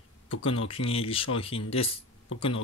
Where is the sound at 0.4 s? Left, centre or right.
Centre.